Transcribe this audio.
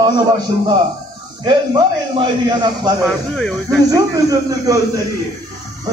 Başında elma elmaydı yanakları, üzüm üzümdü gözleri.